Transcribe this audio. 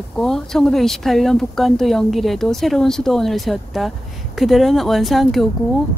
1928년 북간도 연길에도 새로운 수도원을 세웠다. 그들은 원산교구.